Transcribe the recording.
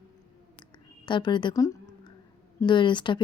তারপরে দেখুন দইয়ের স্টাফিং।